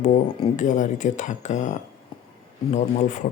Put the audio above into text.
গ্যালারিতে থাকা নর্মাল।